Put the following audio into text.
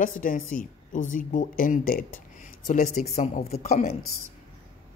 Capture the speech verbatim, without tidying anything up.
Presidency, Ozigbo ended. So let's take some of the comments.